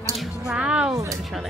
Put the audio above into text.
Trowel and trolley.